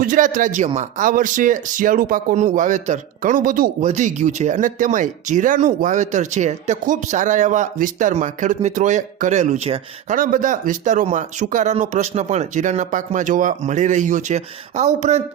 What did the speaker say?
ગુજરાત રાજ્યમાં આ વર્ષે શિયાળુ પાકોનું વાવેતર ઘણું બધું વધી ગયું છે અને તેમાંય જીરાનું વાવેતર છે તે ખૂબ સારા એવા વિસ્તારમાં ખેડૂત મિત્રોએ કરેલું છે. ઘણા બધા વિસ્તારોમાં સુકારાનો પ્રશ્ન પણ જીરાના પાકમાં જોવા મળી રહ્યો છે. આ ઉપરાંત